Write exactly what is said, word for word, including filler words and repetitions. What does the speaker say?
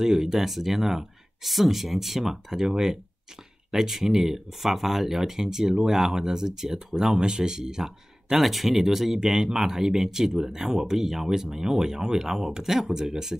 有一段时间的圣贤期嘛，他就会来群里发发聊天记录呀，或者是截图，让我们学习一下。当然群里都是一边骂他一边嫉妒的，但我不一样，为什么？因为我阳痿了，我不在乎这个事。